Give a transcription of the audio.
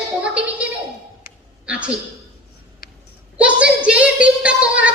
কোনো টিমই কি নেই? আছে। কোশ্চেন, যে টিমটা তোমার।